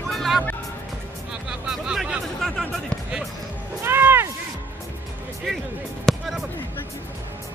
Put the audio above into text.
Tahan, tahan, tahan.